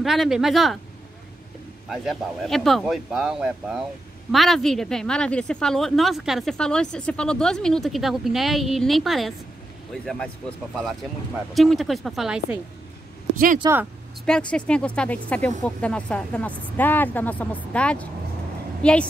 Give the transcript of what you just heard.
Lembrei. Mas ó. Mas é bom, é bom. É bom. Foi bom, é bom. Maravilha, bem, maravilha. Você falou, nossa, cara, você falou 2 minutos aqui da Rubinéia e nem parece. Pois é, mas se fosse pra falar, tinha muito mais pra falar. Tinha muita coisa pra falar, isso aí. Gente, ó, espero que vocês tenham gostado aí de saber um pouco da nossa cidade, da nossa mocidade. E é isso.